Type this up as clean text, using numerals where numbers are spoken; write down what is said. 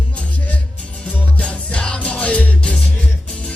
Вночі крутяться мої пісні.